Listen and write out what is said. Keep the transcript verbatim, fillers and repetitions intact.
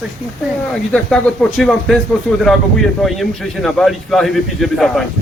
Coś pięknego. Tak, i tak, tak odpoczywam, w ten sposób odreagowuję to i nie muszę się nawalić, flachy wypić, żeby zatańczyć.